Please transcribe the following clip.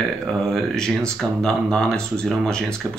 Ženskam dan danes oziroma ženske.